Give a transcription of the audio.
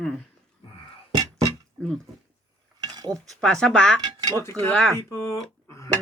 อบปลาซาบะอบเกลือ People.